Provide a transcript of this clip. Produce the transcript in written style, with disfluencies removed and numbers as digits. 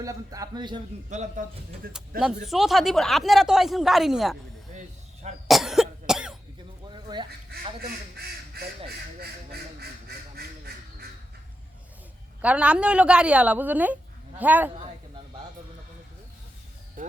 আপনার হিসাবে দলাম। না, চোথা দিব, আপনারা তো আইছেন গাড়ি নিয়ে। কারণ আপনি হইলো গাড়ি আলা, বুঝলেন? হ্যাঁ।